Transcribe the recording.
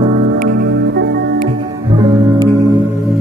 (no speech)